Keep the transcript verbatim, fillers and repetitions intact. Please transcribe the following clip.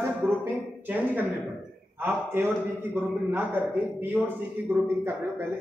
सिर्फ grouping change करने पर आप ए और बी की ग्रुपिंग ना करके बी और सी की ग्रुपिंग कर रहे हो पहले।